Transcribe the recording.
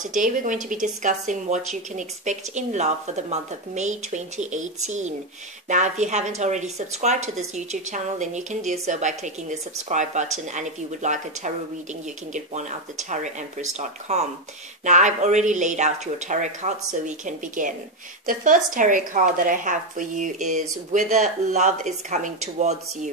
Today we're going to be discussing what you can expect in love for the month of May 2018. Now, if you haven't already subscribed to this YouTube channel, then you can do so by clicking the subscribe button, and if you would like a tarot reading, you can get one at thetarotempress.com. Now, I've already laid out your tarot cards, so we can begin. The first tarot card that I have for you is whether love is coming towards you.